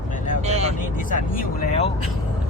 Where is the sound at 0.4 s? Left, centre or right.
Right.